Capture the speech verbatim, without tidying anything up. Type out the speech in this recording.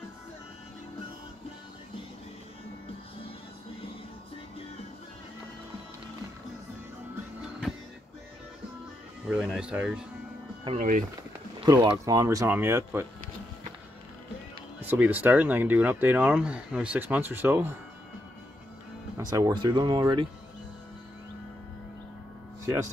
Really nice tires. Haven't really put a lot of kilometers on them yet, but this will be the start, and I can do an update on them another six months or so. Unless I wore through them already. So yeah,